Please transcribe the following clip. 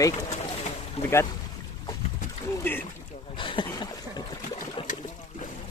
Break. Bigat. Hindi.